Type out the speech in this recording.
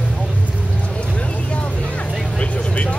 Beetje aan de wind.